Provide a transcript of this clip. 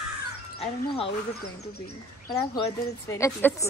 I don't know how is it going to be, but I've heard that it's very peaceful.